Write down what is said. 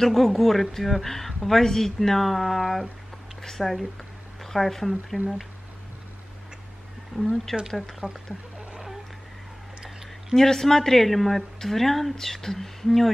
Другой город возить в садик, в Хайфу, например. Ну, что-то это как-то... Не рассмотрели мы этот вариант, что не